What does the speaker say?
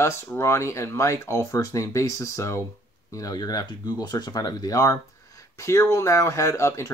Gus, Ronnie, and Mike, all first name basis, so you know, you're going to have to Google search to find out who they are. Peer will now head up.